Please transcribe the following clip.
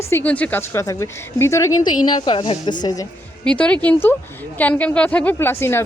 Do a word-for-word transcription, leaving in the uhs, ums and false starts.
সিকোয়েন্সের কাজ করা থাকবে, ভিতরে কিন্তু ইনার করা থাকতেছে, যে ভিতরে কিন্তু can can করা থাকবে প্লাস ইনার।